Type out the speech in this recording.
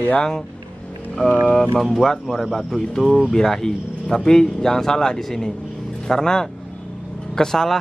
Yang membuat murai batu itu birahi. Tapi jangan salah di sini, karena kesalahan.